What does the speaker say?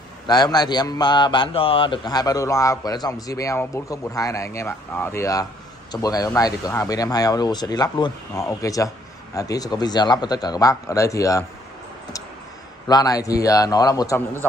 Đấy, hôm nay thì em bán cho được hai ba đôi loa của cái dòng JBL 4012 này anh em ạ. Đó thì trong buổi ngày hôm nay thì cửa hàng bên em 2 Audio sẽ đi lắp luôn. Đó, ok chưa? Tí sẽ có video lắp cho tất cả các bác. Ở đây thì loa này thì nó là một trong những dòng.